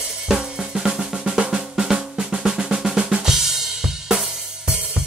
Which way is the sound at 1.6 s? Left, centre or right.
Centre.